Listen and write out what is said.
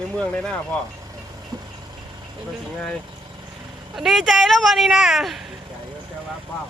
ในเมืองในหน้าพ่อ มันสิง่าย ดีใจแล้ววันนี้นะ ดีใจแต่ว่าเป้า